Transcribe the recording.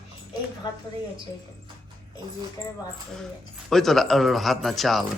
এই ভাত পড়ে গেছে এখানে, এই যে এখানে ভাত পড়ে গেছে। ওই তো ভাত না চাল।